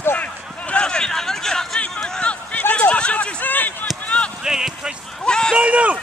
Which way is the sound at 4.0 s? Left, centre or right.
Left.